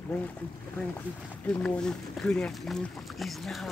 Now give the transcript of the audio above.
Lansing, Francie, good morning, good afternoon. Is now.